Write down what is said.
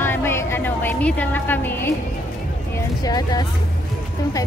May medal na kami. Ayan siya. Tapos, itong kay